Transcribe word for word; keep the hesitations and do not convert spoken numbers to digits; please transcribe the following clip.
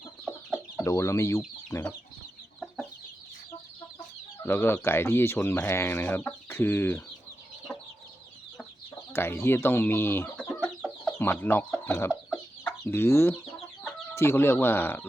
โดนแล้วไม่ยุบนะครับ แล้วก็ไก่ที่ชนแพงนะครับ คือ ไก่ที่ต้องมีหมัดน็อกนะครับ หรือที่เขาเรียกว่า